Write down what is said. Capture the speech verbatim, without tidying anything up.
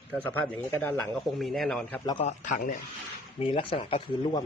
ถ้าสภาพอย่างนี้ก็ด้านหลังก็คงมีแน่นอนครับ แล้วก็ถังเนี่ย มีลักษณะก็คือรั่ว